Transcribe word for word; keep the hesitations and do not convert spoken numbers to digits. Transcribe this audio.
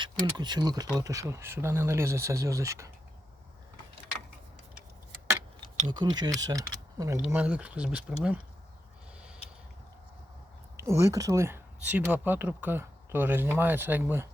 Шпильку цю викрутили, то що сюди не налізе ця зв'язочка. Викручується, ну, якби в мене викрутилось без проблем. Викрутили ці два патрубка, теж знімаються якби.